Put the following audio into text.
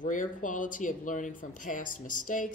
Rare quality of learning from past mistakes.